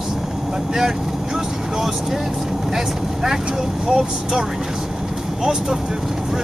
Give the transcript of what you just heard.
But they are using those caves as natural cold storages. Most of the fruit.